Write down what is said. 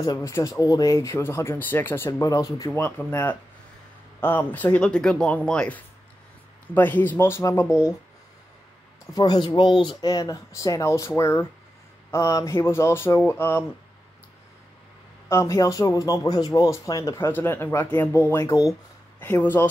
It was just old age. He was 106. I said, what else would you want from that? So he lived a good long life. But he's most memorable for his roles in St. Elsewhere. He was also, he also was known for his role as playing the president in Rocky and Bullwinkle. He was also